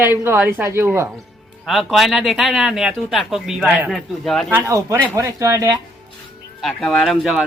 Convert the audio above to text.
એમ તો હરીસા જેવું હા. હા, કોઈ ના દેખાય ને નેતું તાર કોક બીવાય. ને તું જવા દે. અને ઉભો રે, ઉભો રે, ચોય દે. આખા વારામ જવાનું.